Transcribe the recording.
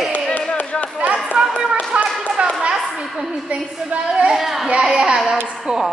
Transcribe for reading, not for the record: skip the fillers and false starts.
That's what we were talking about last week when he thinks about it. Yeah, that was cool.